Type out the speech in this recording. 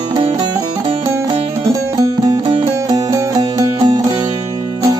(no speech)